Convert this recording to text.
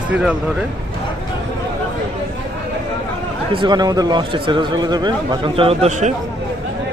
Serial ধরে কিছুক্ষণের মধ্যে লঞ্চটি ছেড়ে চলে যাবে ভাসানচরের উদ্দেশ্যে।